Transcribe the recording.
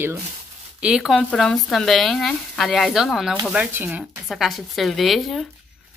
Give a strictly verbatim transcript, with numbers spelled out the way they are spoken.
E compramos também, né? Aliás, eu não, né? O Robertinho, né? Essa caixa de cerveja.